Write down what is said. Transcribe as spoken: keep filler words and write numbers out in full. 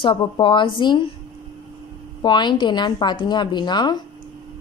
So அப்போ passing point என்னன்னு பார்த்தீங்க அப்படின்னா.